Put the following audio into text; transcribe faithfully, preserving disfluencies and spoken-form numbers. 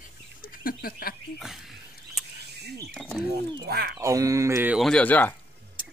Ông thì uống rượu chưa à?